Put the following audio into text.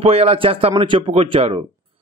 పోయేలా చేస్తామని చెప్పుకొచ్చారు.